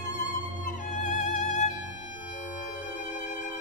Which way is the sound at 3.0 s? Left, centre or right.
Left.